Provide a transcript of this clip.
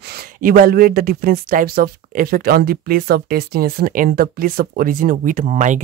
Evaluate the different types of effect on the place of destination and the place of origin with